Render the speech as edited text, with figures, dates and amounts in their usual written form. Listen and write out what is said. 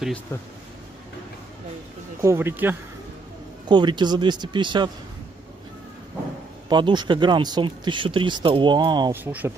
300. Коврики. Коврики за 250. Подушка Грансон 1300. Вау, слушай, это